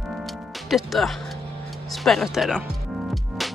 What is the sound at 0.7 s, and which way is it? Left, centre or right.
Speech, centre.